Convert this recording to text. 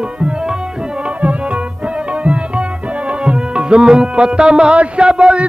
زمونږ په تماشه به.